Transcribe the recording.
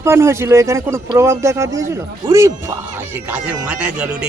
তুফান হয়েছিল, এখানে কোনো প্রভাব দেখা দিয়েছিল? ওরে বাবা, সে গাছের মাথায় জল উঠে।